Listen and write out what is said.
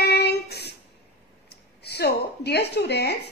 Thanks. So, dear students,